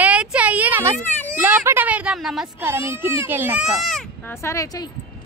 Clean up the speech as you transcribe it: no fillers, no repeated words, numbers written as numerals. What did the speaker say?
చెయ్యి లోపట పెడదాం నమస్కారం కిందికి వెళ్ళినాక. సరే చెయ్యి.